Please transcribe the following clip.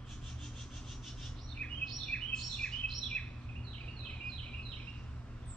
(no speech)